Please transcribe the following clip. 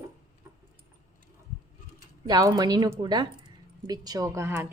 ಯಾವ ಮಣಿನೂ ಕೂಡ ಬಿಚ್ಚೋಗ ಹಾಗೆ.